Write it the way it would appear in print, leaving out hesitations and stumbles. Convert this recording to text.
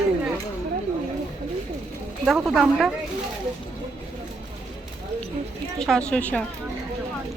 দেখো তো দামটা, 760।